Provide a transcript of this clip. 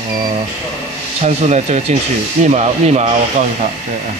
我参数呢，这个进去，密码我告诉他，对啊。